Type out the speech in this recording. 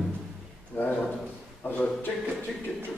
Ja. Also, tschicke, tschicke,